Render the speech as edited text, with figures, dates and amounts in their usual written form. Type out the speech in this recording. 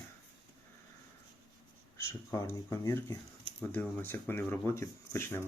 Шикарні комірки. Подивимося, як вони в роботі. Почнемо.